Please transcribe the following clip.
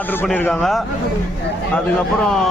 Order பண்ணியிருக்காங்க. அதுக்கப்புறம்.